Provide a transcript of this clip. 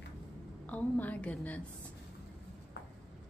Oh my goodness.